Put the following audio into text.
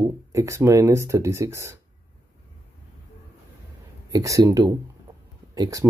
X minus 36 x into x.